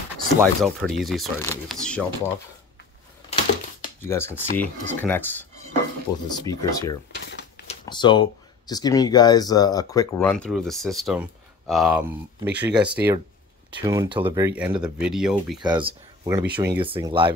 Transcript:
Slides out pretty easy. Sorry, I gotta get this shelf off. As you guys can see, this connects both of the speakers here. So just giving you guys a quick run through of the system. Make sure you guys stay tuned till the very end of the video because we're going to be showing you this thing live.